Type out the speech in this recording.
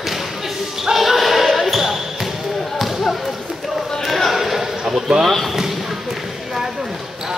Abot ba?